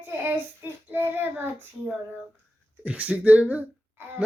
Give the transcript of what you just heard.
Eksiklere bakıyorum. Eksikleri mi? Evet.